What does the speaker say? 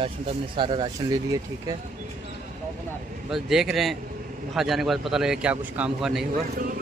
Ration तो हमने सारा राशन ले लिया, ठीक है। बस देख रहे हैं, वहाँ जाने के बाद पता लगेगा क्या कुछ काम हुआ नहीं हुआ।